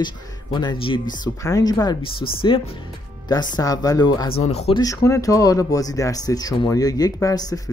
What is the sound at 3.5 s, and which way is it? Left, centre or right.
Speech, centre.